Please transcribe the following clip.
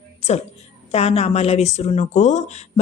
चल, त्या नामाला विसरू नको.